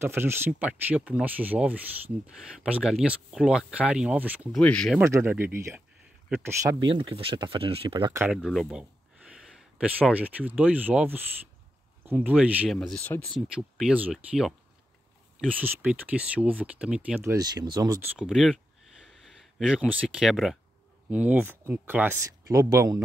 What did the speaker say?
Tá fazendo simpatia por nossos ovos, para as galinhas cloacarem ovos com duas gemas, dona Lilia. Eu tô sabendo que você tá fazendo simpatia. A cara do Lobão. Pessoal, já tive dois ovos com duas gemas. E só de sentir o peso aqui, ó, eu suspeito que esse ovo aqui também tenha duas gemas. Vamos descobrir? Veja como se quebra um ovo com classe. Lobão.